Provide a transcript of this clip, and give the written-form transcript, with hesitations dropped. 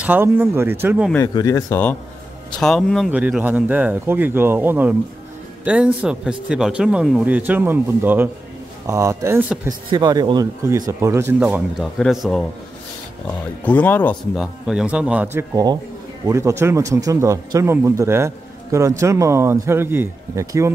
차 없는 거리, 젊음의 거리에서 차 없는 거리를 하는데, 거기 그 오늘 댄스 페스티벌, 우리 젊은 분들 댄스 페스티벌이 오늘 거기서 벌어진다고 합니다. 그래서 구경하러 왔습니다. 그 영상도 하나 찍고, 우리 또 젊은 청춘들, 젊은 분들의 그런 젊은 혈기, 기운.